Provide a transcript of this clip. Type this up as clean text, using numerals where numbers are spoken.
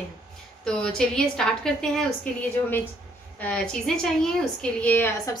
तो चलिए स्टार्ट करते हैं। उसके लिए जो हमें चीज़ें चाहिए उसके लिए सबसे